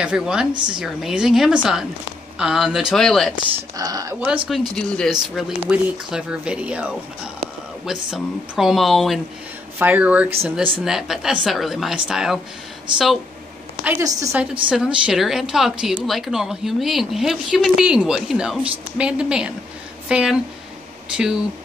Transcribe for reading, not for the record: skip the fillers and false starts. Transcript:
Everyone, this is your amazing Amazon on the toilet. I was going to do this really witty, clever video with some promo and fireworks and this and that, but that's not really my style. So I just decided to sit on the shitter and talk to you like a normal human being would, you know, just man to man, fan to